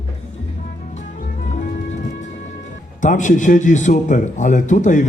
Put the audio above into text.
Tam się siedzi super, ale tutaj.